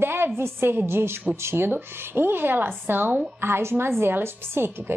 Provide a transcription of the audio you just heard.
Deve ser discutido em relação às mazelas psíquicas.